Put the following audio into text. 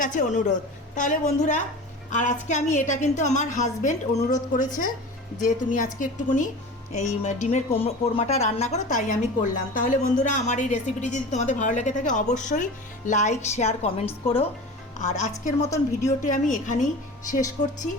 কাছে অনুরোধ। তাহলে বন্ধুরা, আর আজকে আমি এটা কিন্তু আমার হাজব্যান্ড অনুরোধ করেছে যে তুমি আজকে একটুখানি এই ডিমের কোরমাটা রান্না করো, তাই আমি করলাম। তাহলে বন্ধুরা, আমার এই রেসিপিটি যদি তোমাদের ভালো লেগে থাকে অবশ্যই like, share, comments করো। আর আজকের মতন ভিডিওটি আমি এখানেই শেষ করছি।